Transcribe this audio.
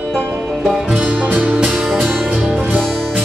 (no speech)